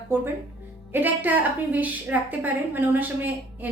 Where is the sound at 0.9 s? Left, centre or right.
Right.